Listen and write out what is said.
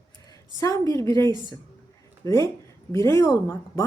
Sen bir bireysin ve birey olmak.